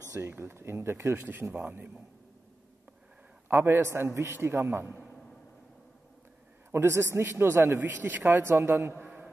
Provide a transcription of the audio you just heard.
Segelt in der kirchlichen Wahrnehmung. Aber er ist ein wichtiger Mann. Und es ist nicht nur seine Wichtigkeit, sondern